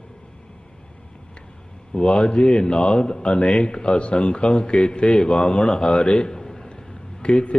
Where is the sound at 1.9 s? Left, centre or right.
Left.